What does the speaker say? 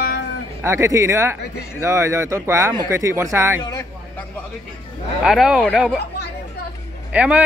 À, cây thị nữa. Rồi rồi, tốt quá, một cây thị bonsai. À đâu, đâu. Em ơi.